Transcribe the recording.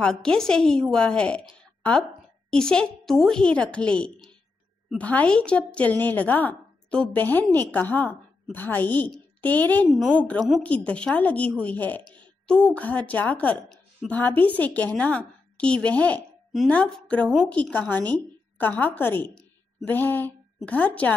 भाग्य से ही हुआ है, अब इसे तू ही रख ले। भाई जब चलने लगा तो बहन ने कहा, भाई तेरे 9 ग्रहों की दशा लगी हुई है, तू घर जाकर भाभी से कहना कि वह नव ग्रहों की कहानी कहा करे। वह घर जा।